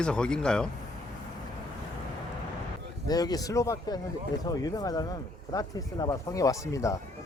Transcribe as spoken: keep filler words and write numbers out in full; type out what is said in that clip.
그래서 거긴가요? 네, 여기 슬로바키아에서 유명하다는 브라티슬라바 성에 왔습니다.